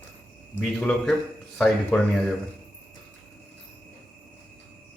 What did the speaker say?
বীজগুলোকে সাইড করে নেওয়া যাবে।